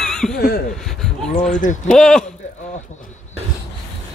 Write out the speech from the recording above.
그래. 올라와야 돼. 어!